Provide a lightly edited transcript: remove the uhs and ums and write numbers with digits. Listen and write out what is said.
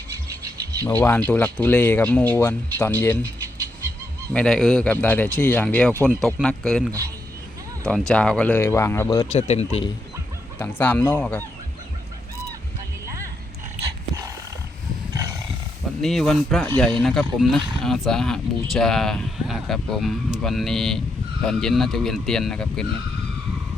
เมื่อวานตุลักตุเลครับเมื่อวานตอนเย็น ไม่ได้เออกับได้แต่ชี้อย่างเดียวฝนตกหนักเกินครับ ตอนเช้าก็เลยวางระเบิดเสียเต็มที ตั้งสามนอครับ วันนี้วันพระใหญ่นะครับผมนะอาสาหบูชานะครับผมวันนี้ตอนเย็นน่าจะเวียนเตียนนะครับคืนนี้